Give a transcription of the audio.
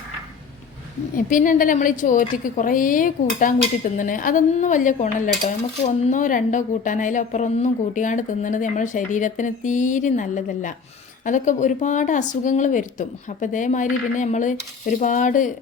പിന്നെ ഉണ്ടല്ലോ നമ്മൾ ഈ ചോറ്റക്ക് കുറേ കൂട്ടാൻ കൂട്ടി തിന്നണേ, അതൊന്നും വലിയ ഗുണമല്ല കേട്ടോ. നമുക്ക് ഒന്നോ രണ്ടോ കൂട്ടാൻ, അതിലപ്പുറം ഒന്നും കൂട്ടിക്കാണ്ട് തിന്നണത് നമ്മുടെ ശരീരത്തിന് തീരെ നല്ലതല്ല. അതൊക്കെ ഒരുപാട് അസുഖങ്ങൾ വരുത്തും. അപ്പോൾ ഇതേമാതിരി പിന്നെ നമ്മൾ ഒരുപാട്.